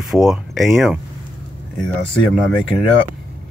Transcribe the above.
4 a.m. As y'all see, I'm not making it up.